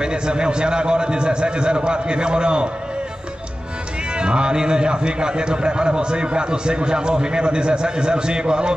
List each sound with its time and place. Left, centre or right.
0.0 s a man's voice: right
4.2 s a man's voice: right